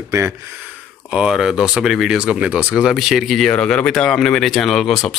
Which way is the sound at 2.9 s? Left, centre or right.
Centre.